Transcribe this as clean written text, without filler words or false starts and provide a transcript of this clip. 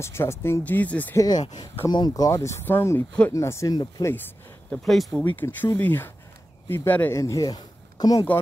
Trusting Jesus here. Come on, God is firmly putting us in the place where we can truly be better in here. Come on, God.